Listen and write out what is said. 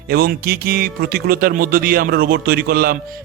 এবং কি কি প্রতিকূলতার মধ্য দিয়ে আমরা রোবট তৈরি করলাম।